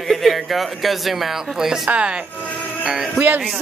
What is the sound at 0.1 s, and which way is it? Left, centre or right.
Speech, centre.